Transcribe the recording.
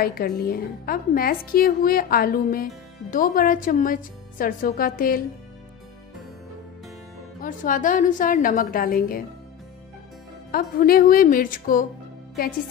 कर लिए हैं। अब मैश किए हुए आलू में 2 बड़ा चम्मच सरसों का तेल और स्वादानुसार नमक डालेंगे। अब भुने हुए मिर्च को कैंची।